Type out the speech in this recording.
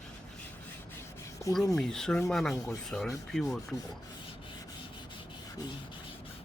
구름이 있을 만한 곳을 비워두고.